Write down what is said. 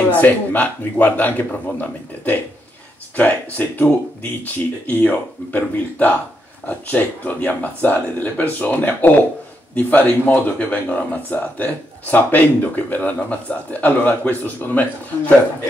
In sé, ma riguarda anche profondamente te. Cioè, se tu dici io per viltà accetto di ammazzare delle persone o di fare in modo che vengano ammazzate, sapendo che verranno ammazzate, allora questo secondo me, cioè,